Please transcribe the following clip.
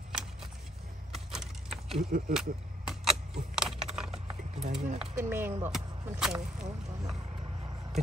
ติดอะไรเนี่ย เป็นแมงบ่ มันแข็ง โอ้ บ่เนาะ เป็